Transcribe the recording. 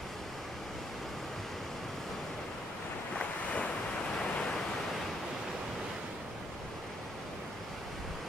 (no speech)